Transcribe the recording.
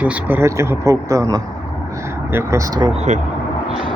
З переднього полтана якраз трохи.